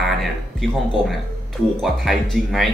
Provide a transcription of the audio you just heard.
เนี่ยที่ฮ่องกงเนี่ยถูกกว่าไทยจริงไหม